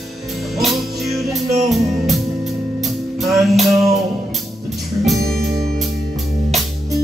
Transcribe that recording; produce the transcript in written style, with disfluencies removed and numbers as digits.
I want you to know I know the truth.